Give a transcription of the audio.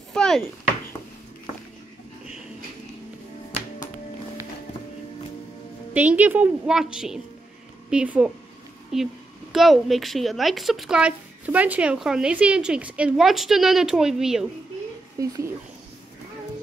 Fun. Thank you for watching. Before you go, make sure you like, subscribe to my channel called Nancy and Jinx, and watch the another toy review.